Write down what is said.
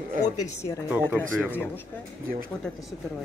Опель серый. Кто приехал? Девушка. Девушка. Вот это супер.